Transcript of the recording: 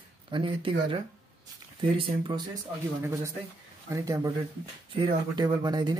अनि यति गरेर फेरि सेम प्रोसेस अघि भनेको जस्तै, अनि त्यहाँबाट फेरि अर्को टेबल बनाइदिने।